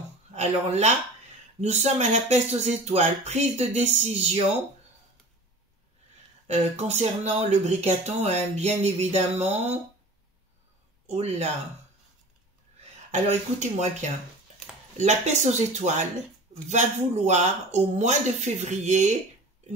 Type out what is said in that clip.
Alors là, nous sommes à la peste aux étoiles. Prise de décision concernant le Brickathon, hein, bien évidemment. Oh là. Alors écoutez-moi bien. La peste aux étoiles va vouloir au mois de février.